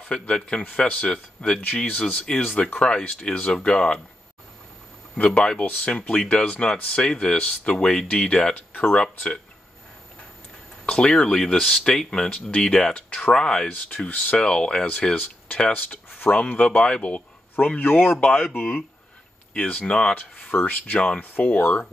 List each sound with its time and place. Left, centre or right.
0.1 s a man's voice: centre
5.1 s a man's voice: centre
10.9 s speech: centre
13.7 s a man's voice: left
14.3 s speech: centre
15.7 s speech: left
17.7 s speech: left
18.3 s a man's voice: left